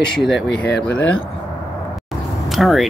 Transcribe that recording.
Issue that we had with that. All right,